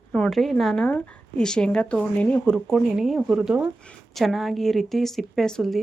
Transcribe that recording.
ನೋಡಿರಿ, ನಾನು ಈ ಶೇಂಗಾ ತೊಗೊಂಡೀನಿ, ಹುರ್ಕೊಂಡೀನಿ. ಹುರಿದು ಚೆನ್ನಾಗಿ ಈ ರೀತಿ ಸಿಪ್ಪೆ ಸುಲ್ದು.